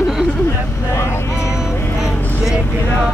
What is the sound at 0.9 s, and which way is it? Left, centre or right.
Vehicle, left.